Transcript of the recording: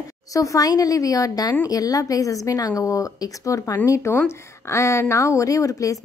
So finally we are done. எல்லா பிளேசஸுமே நாங்கள் explore பண்ணிட்டோம். நான் ஒரே ஒரு பிளேஸ்.